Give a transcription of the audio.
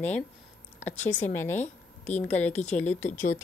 अच्छे से मैंने 3 कलर की जेली जो थी।